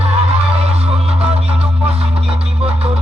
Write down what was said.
এই সুন্দরী রূপসীকে দিব।